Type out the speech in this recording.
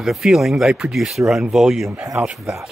The feeling they produce their own volume out of that.